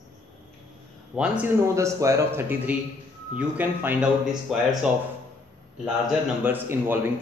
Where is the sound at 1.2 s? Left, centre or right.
Centre.